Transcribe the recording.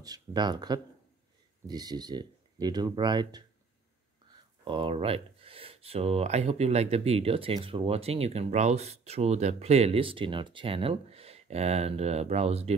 Darker. This is a little bright. All right, so I hope you like the video. Thanks for watching. You can browse through the playlist in our channel and browse.